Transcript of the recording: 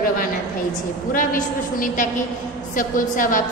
રવાના થાય છે. પૂરા વિશ્વ સુનીતા કી સકુલસા.